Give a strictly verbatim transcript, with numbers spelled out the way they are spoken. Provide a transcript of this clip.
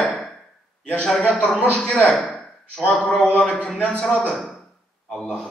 Яшәргә тормыш кирәк. Шуңа күрә ул аны кемнән сорады? Аллаһ.